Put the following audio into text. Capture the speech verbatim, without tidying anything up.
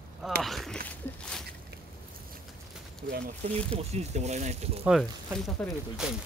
ああ。これあの人に言っても信じてもらえないんですけど、はい。蚊に刺されると痛いんです。